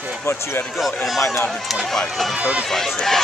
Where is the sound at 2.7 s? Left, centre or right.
Centre.